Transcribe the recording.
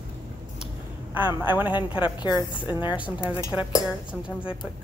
I went ahead and cut up carrots in there. Sometimes I cut up carrots, sometimes I put